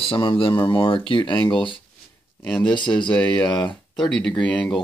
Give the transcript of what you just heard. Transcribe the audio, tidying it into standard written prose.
Some of them are more acute angles, and this is a 30-degree angle.